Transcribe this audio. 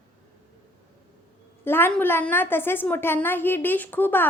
लहान मुलांना तसेच मोठ्यांना ही डिश खूप.